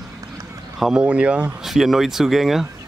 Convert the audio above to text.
Harmonia, 4 Neuzugänge.